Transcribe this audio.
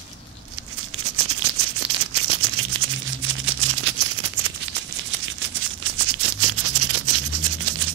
(no speech)